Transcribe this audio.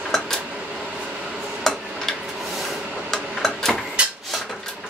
(no speech)